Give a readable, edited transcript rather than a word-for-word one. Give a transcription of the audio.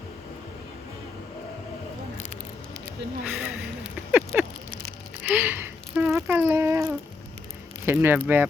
หากันแล้ว เห็นแวบ